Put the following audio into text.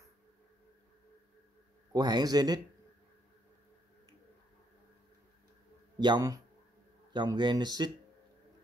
Của hãng Zenith, dòng Genesis.